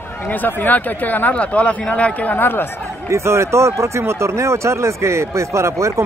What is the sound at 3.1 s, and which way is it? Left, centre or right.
Speech, right.